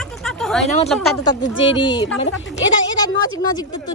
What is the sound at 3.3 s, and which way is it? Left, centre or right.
Speech, centre.